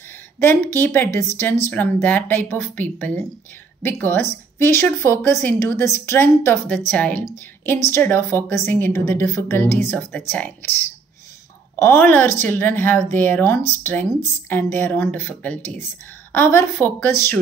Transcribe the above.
Then keep a distance from that type of people, because we should focus into the strength of the child instead of focusing into the difficulties of the child. All our children have their own strengths and their own difficulties. Our focus should